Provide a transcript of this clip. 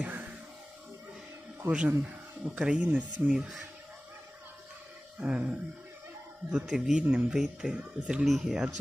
Кожен українець міг бути вільним, вийти з релігії. Адже